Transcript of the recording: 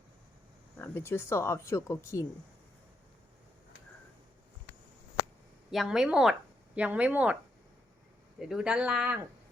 เป็นชุด Soul of Chogokin ยังไม่หมด ยังไม่หมด เดี๋ยวดูด้านล่าง